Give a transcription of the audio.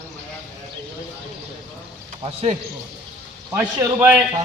500. 500 रुपये.